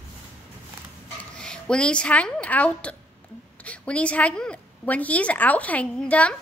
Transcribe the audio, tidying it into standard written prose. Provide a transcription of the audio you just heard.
When he's out hanging them,